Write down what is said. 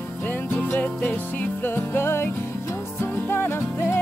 Pentru fete și flăcăi, eu sunt Ana.